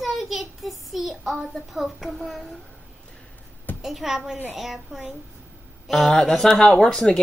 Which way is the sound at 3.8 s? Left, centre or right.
Centre.